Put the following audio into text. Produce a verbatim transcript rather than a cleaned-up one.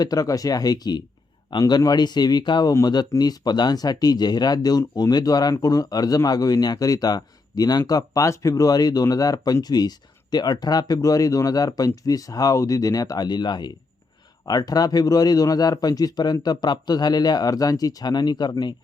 पत्रक असे आहे की अंगणवाडी सेविका व मदतनीस पदांसाठी जाहिरात देऊन उमेदवारांकडून अर्ज मागविण्याकरिता दिनांक पाच फेब्रुवारी दोन हजार पंचवीस ते अठरा फेब्रुवारी दोन हजार पंचवीस हा अवधी देण्यात आलेला आहे. अठरा फेब्रुवारी दोन हजार पंचवीसपर्यंत प्राप्त झालेल्या अर्जांची छाननी करणे.